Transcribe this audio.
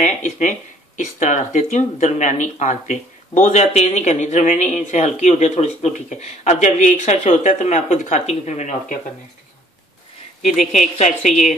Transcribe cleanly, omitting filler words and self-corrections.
मैं इसमें इस तरह रख देती हूँ दरमियानी आंच पे, बहुत ज़्यादा तेज़ नहीं करनी, दरमियानी से हल्की हो जाए थोड़ी सी तो ठीक है। अब जब ये एक साइड से होता है तो मैं आपको दिखाती हूँ फिर मैंने और क्या करना है इसके साथ। ये देखें एक साइड से ये।